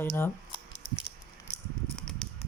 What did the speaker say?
นะครับ